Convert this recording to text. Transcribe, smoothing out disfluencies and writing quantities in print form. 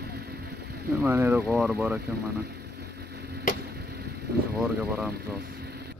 Mana yerda g'or bor ekan mana. Shu g'orga boramiz hozir.